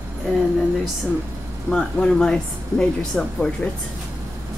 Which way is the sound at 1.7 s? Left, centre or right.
Centre.